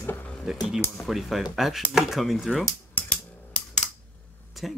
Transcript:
The ED-145 actually coming through. Tank.